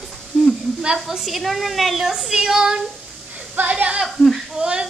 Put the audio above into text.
Me pusieron una loción para poder.